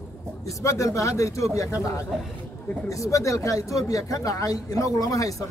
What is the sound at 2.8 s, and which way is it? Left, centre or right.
Speech, left.